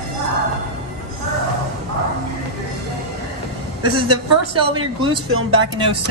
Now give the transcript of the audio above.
This is the first elevator Gluze filmed back in 06.